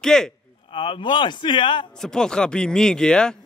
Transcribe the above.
Qué? Ah, moi aussi, hein? C'est pas trop mingi, hein?